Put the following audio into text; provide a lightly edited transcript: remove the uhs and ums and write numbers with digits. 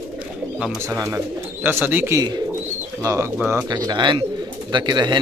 اللهم صل على النبي يا صديقي. الله أكبر يا جدعان. ده كده.